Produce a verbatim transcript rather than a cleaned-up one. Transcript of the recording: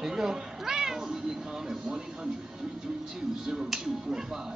Here you go. Call MediaCom at one eight hundred, three three two, zero two four five.